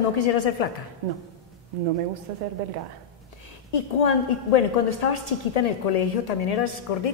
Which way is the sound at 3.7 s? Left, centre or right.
Left.